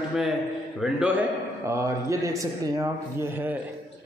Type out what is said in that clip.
में विंडो है और ये देख सकते हैं आप, ये है।